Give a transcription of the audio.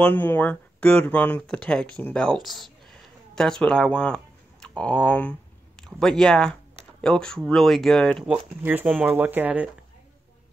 One more good run with the tag team belts. That's what I want. But yeah, it looks really good. Well, here's one more look at it.